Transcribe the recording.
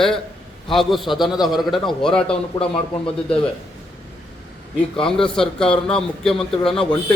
ಹಾಗೂ ಸದನದ ಹೊರಗಡೆ ನಾವು ಹೋರಾಟವನ್ನು ಕೂಡ ಮಾಡ್ಕೊಂಡು ಬಂದಿದ್ದೇವೆ. ಈ ಕಾಂಗ್ರೆಸ್ ಸರ್ಕಾರನ ಮುಖ್ಯಮಂತ್ರಿಗಳನ್ನು ಒಂಟಿ.